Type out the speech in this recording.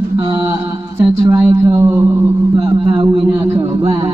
Ta-try ko, pauwi na ako. Bye.